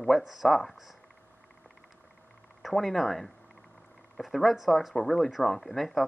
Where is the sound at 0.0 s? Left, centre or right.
Centre.